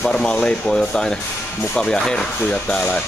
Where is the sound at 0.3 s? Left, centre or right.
Centre.